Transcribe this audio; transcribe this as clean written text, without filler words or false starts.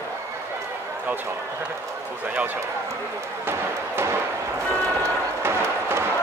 要球，厨神要球。